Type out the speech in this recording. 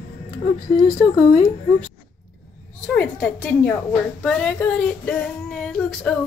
Oops, is it still going? Oops. Sorry that that did not work, but I got it done. It looks